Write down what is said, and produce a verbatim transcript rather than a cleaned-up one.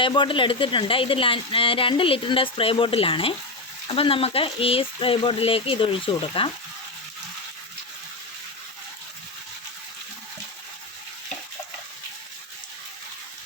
ബോട്ടിൽ എടുത്തിട്ടുണ്ട്. ഇത് രണ്ട് ലിറ്ററിന്റെ സ്പ്രേ ബോട്ടിലാണ്. അപ്പം നമുക്ക് ഈ സ്പ്രേ ബോട്ടിലേക്ക് ഇതൊഴിച്ചു കൊടുക്കാം.